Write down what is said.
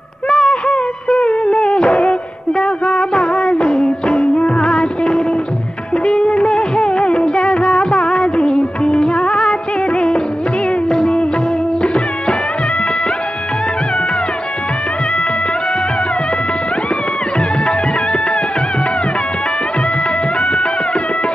महफिल में है दगाबाजी पिया तेरे दिल में है, दगाबाजी पिया तेरे दिल में है।